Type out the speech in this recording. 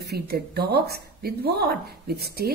Feed the dogs with what? With stale.